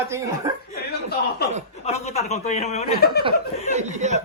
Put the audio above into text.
จริง อันนี้ต้องต่อ เอาแล้วกูตัดของตัวเองทำไมวะเนี่ย